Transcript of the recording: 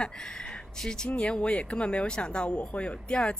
其实今年我也根本没有想到我会有第二。